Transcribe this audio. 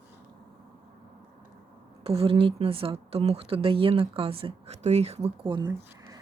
Поверніть назад тому, хто дає накази, хто їх виконує.